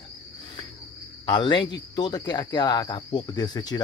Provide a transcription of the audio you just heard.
Além de toda aquela polpa dele você tirar.